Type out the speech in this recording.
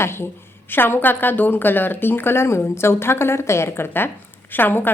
आहे. शामू काका दोन कलर, तीन कलर मिळून चौथा कलर तयार करतात. शामू.